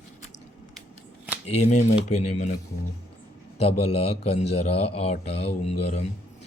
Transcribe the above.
ఏమేమి అయిపోయినాయి మనకు? తబలా, కంజర, ఆట, ఉంగరం.